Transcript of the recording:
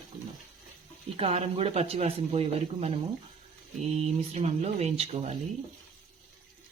ఈ కారం కూడా పచ్చివాసన పోయే వరకు మనము ఈ మిశ్రమంలో వేయించుకోవాలి.